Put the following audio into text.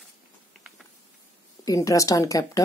Interest on capital.